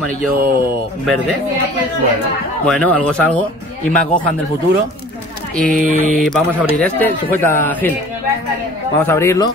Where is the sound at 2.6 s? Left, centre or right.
Centre.